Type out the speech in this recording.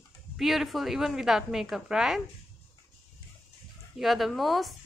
Beautiful even without makeup, right? You are the most